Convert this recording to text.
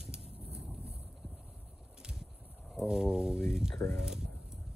Holy crap.